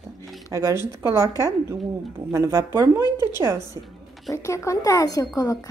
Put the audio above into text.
Agora a gente coloca adubo, mas não vai pôr muito, Chelsea. Por que acontece eu colocar?